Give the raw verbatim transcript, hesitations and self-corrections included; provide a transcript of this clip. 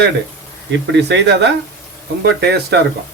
இப்படி செய்தால் தான் ரொம்ப டேஸ்ட்டாக இருக்கும்.